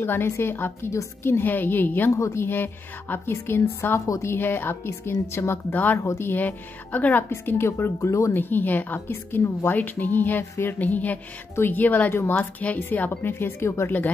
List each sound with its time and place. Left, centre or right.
0.0 s speech: left
2.1 s speech: left
2.5 s speech: left
5.7 s speech: left
6.0 s speech: left
6.3 s speech: left
7.2 s speech: left
8.4 s speech: left
13.3 s speech: left